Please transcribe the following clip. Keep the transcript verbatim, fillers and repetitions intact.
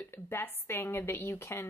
Best thing that you can